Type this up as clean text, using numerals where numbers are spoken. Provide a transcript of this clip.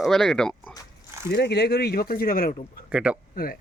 വില കിട്ടും? ഇതിന് കിലോയ്ക്ക് ഒരു 25 രൂപ വില കിട്ടും. കിട്ടും. അതെ.